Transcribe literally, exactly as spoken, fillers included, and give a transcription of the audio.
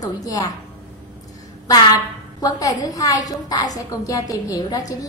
Tuổi già. Và vấn đề thứ hai chúng ta sẽ cùng nhau tìm hiểu đó chính.